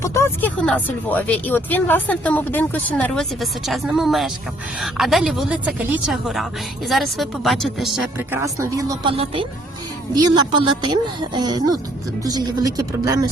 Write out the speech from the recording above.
Потоцьких у нас у Львові. І от він, власне, в тому будинку, що на розі височезному мешкав. А далі вулиця Каліча Гора. І зараз ви побачите ще прекрасну віллу Палатин. Вілла Палатин, ну тут дуже є великі проблеми.